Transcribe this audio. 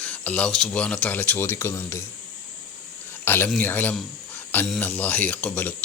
അള്ളാഹു സുബ്ഹാനഹു വ തആല ചോദിക്കുന്നുണ്ട്, അലം യഅലം അന്നല്ലാഹ യഖ്ബലു.